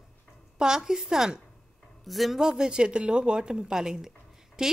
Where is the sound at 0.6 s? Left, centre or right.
Centre.